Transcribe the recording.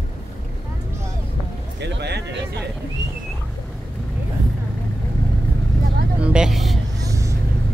Besos.